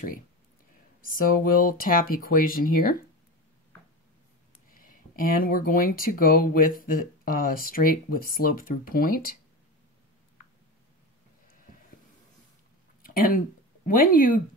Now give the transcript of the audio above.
So we'll tap equation here. And we're going to go with the straight with slope through point. And when you